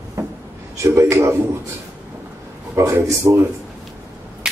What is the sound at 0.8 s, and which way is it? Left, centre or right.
Speech, right.